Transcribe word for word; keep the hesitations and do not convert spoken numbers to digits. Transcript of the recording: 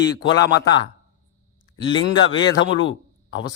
కుల మత లింగ భేదములు. అవసరం.